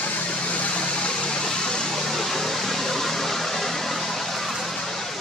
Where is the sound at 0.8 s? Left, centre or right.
Left.